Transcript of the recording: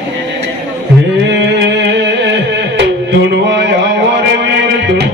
હે ધૂણવા આવો રે વીર.